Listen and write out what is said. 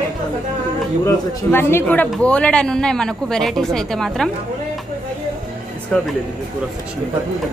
पूरा सेक्शन। ఇవన్నీ కూడా బోలెడన్ని ఉన్నాయి మనకు వెరైటీస్ అయితే మాత్రం. इसका भी ले लीजिए पूरा सेक्शन।